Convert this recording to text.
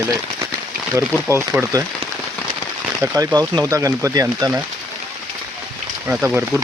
भरपूर पाऊस पडतोय. सकाळी पाऊस नव्हता गणपती आणताना, पण आता भरपूर.